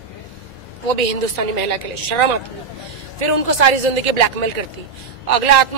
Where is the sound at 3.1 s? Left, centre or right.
Right.